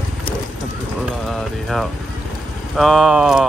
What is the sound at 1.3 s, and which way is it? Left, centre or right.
Speech, centre.